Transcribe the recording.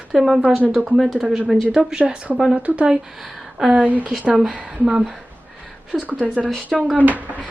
Tutaj mam ważne dokumenty, także będzie dobrze. Schowana tutaj. Jakieś tam mam. Wszystko tutaj zaraz ściągam.